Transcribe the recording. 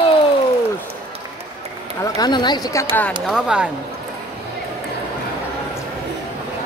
Kalau kanan naik sikatan, nggak apa-apa.